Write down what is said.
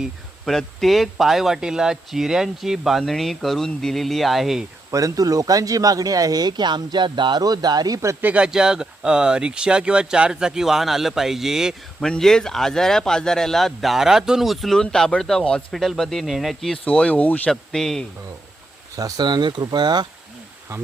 प्रत्येक पायवाटेला चिऱ्यांची बांधणी करून दिलेली आहे, परंतु लोकांची मागणी आहे की आमच्या दारोदारी प्रत्येकाच्या रिक्षा किंवा चारचाकी वाहन आलं पाहिजे, म्हणजेच आजाऱ्या पाजाऱ्याला दारातून उचलून ताबडतोब हॉस्पिटलमध्ये नेण्याची सोय होऊ शकते. हो, शासनाने कृपया.